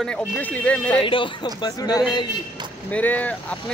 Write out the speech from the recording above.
Obviously वे मेरे बस मेरे अपने।